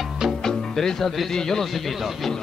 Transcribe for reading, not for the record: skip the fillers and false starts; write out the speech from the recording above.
Tres al Tití, yo los invito.